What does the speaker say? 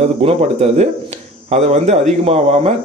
அதாவது குணப்படுத்துறது, அதை வந்து அதிகமாகாமல்.